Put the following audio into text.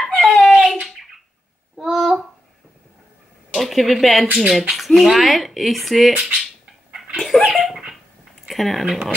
So. Okay, wir beenden jetzt, weil ich sehe keine Ahnung aus.